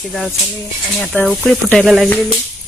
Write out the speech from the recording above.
डाळ चालू आहे आणि आता उकळी फुटायला लागलेली.